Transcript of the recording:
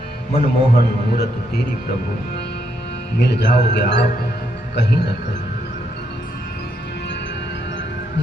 મનમોહન મૂરત તેરી પ્રભુ, મિલ જાઓગે આપ કહીં ન કહીં.